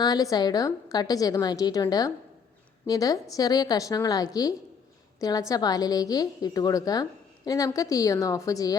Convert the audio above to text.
നാല് സൈഡും കട്ട് ചെയ്ത് മാറ്റിയിട്ടുണ്ട്. ഇനി ഇത് ചെറിയ കഷ്ണങ്ങളാക്കി തിളച്ച പാലിലേക്ക് ഇട്ട് കൊടുക്കാം. ഇനി നമുക്ക് തീയൊന്ന് ഓഫ് ചെയ്യാം.